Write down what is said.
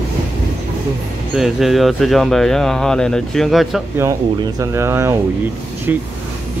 这里是64江北沿花莲的区间快车，用503加上517。